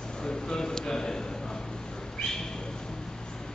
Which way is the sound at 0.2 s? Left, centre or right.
Left.